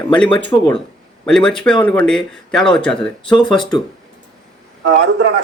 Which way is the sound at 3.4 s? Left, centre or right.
Centre.